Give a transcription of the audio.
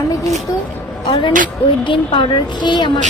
আমি কিন্তু organic weight gain powder খেয়েই আমার